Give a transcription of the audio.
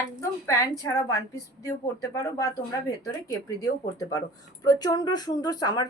একদম প্যান্ট ছাড়া one piece দিয়েও পরতে পারো বা তোমরা ভেতরে কেপরি দিয়েও পরতে পারো। প্রচণ্ড সুন্দর সামার।